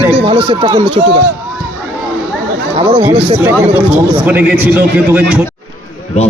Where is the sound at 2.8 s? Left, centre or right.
Right.